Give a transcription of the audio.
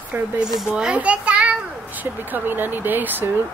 For baby boy. Should be coming any day soon.